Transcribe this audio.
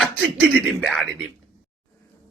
Siktir dedim be dedim.